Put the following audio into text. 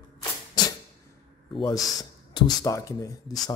It was too stuck in this.